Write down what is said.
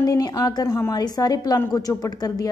आंधी ने आकर हमारे सारे प्लान को चौपट कर दिया।